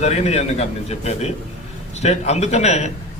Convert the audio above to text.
జరిగినాయి అని కాదు నేను చెప్పేది స్టేట్. అందుకనే.